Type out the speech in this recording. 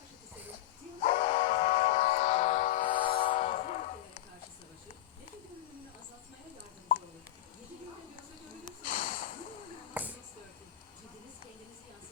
Serum, Gizli lekelere karşı savaşır, leke görünümünü azaltmaya yardımcı olur. 7 günde gözle görülür sonuç. Nivea Luminous Dirty. Cildiniz kendinizi yansıtır.